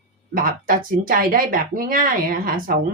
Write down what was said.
แบบตัดสินใจได้แบบง่ายๆนะคะสอง